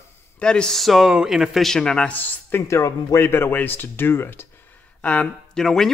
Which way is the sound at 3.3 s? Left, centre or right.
Left.